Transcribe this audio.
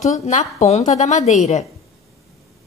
Na ponta da madeira.